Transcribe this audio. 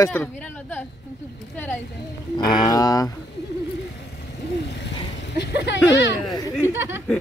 Mira los dos, con su pulsera, dice. Ah.